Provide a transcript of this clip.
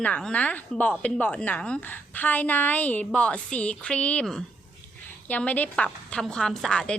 หนังนะ เบาะเป็นเบาะหนัง ภายในเบาะสีครีม ยังไม่ได้ปรับทำความสะอาดใ